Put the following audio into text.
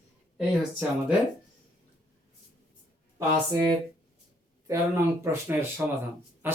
এই হচ্ছে আমাদের 5-এর 13 নং প্রশ্নের সমাধান।